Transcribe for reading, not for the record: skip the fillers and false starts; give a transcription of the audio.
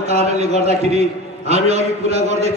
कारणले गर्दाखेरि हामी अघि कुरा गर्दै।